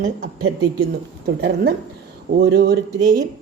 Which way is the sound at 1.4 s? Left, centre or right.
Right.